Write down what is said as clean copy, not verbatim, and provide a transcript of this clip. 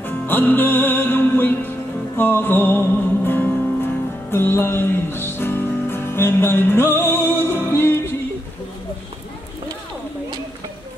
Under the weight of all the lies, and I know the beauty.